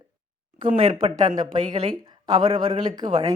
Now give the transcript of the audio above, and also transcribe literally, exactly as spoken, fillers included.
மேற்பட்ட அந்த பைகளை அவரவர்களுக்கு வழங்கி.